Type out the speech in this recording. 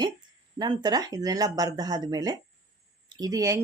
ನಂತರ ಇದನ್ನೆಲ್ಲ ಬರೆದಾದ ಮೇಲೆ ಇದು ಹೆಂಗೆ.